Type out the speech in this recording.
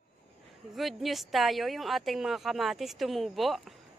Good news tayo, yung ating mga kamatis tumubo.